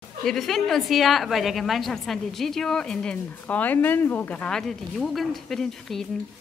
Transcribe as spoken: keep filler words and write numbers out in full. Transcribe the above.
Wir befinden uns hier bei der Gemeinschaft Sant'Egidio in den Räumen, wo gerade die Jugend für den Frieden